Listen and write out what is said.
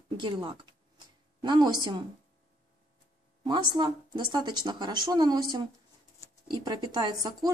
гель-лак. Наносим масло, достаточно хорошо наносим, и пропитается кожа.